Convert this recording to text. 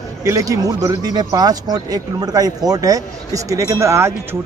किले की मूल परिधि में 5.1 किलोमीटर का ये फोर्ट है। इस किले के अंदर आज भी छोटे